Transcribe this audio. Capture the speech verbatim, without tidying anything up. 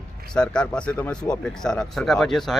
સરકાર પાસે તમે શું અપેક્ષા રાખશો? સરકાર પાસે જે સહાય.